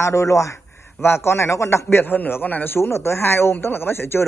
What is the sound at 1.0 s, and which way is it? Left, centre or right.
Speech, left.